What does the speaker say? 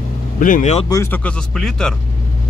Блин, я вот боюсь только за сплиттер.